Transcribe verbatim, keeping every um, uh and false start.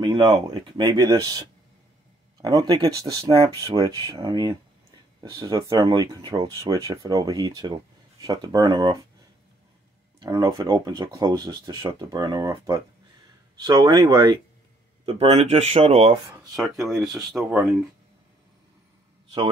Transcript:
Me know. It, maybe this, I don't think it's the snap switch. I mean, this is a thermally controlled switch. If it overheats, it'll shut the burner off. I don't know if it opens or closes to shut the burner off, but so anyway, the burner just shut off. Circulators are still running. So